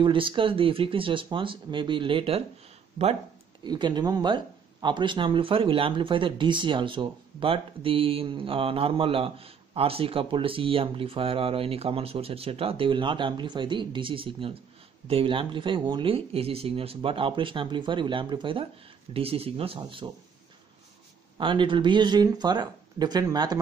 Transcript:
We will discuss the frequency response maybe later, but you can remember operation amplifier will amplify the DC also, but the normal RC coupled CE amplifier or any common source etc., they will not amplify the DC signals. They will amplify only AC signals, but operation amplifier will amplify the DC signals also. And it will be used in for different mathematical.